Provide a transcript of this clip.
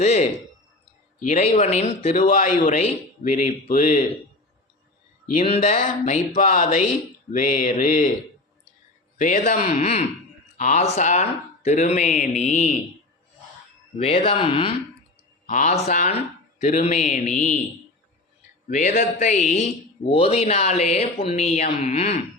இறைவனின் திருவாயுரை விரிப்பு. இந்த மெய்ப்பாதை வேறு. வேதம் ஆசான் திருமேனி. வேதம் ஆசான் திருமேனி. வேதத்தை ஓதினாலே புண்ணியம்.